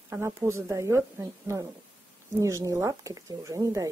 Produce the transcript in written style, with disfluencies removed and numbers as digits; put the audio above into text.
Она пузо дает, но нижние лапки, где уже не дает.